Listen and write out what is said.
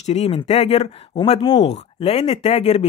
يشتريه من تاجر ومدموغ، لأن التاجر.